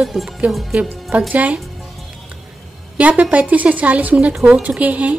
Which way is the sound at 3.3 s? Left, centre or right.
Right.